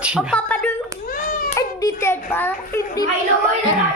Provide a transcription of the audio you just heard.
Ang papa edited para hindi.